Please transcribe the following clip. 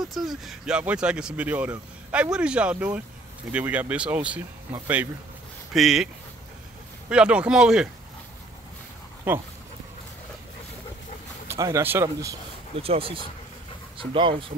Y'all wait till I get some video of them. Hey, what is y'all doing? And then we got Miss Ocie, my favorite pig. What y'all doing? Come over here. Come on. All right, I shut up and just let y'all see some dogs.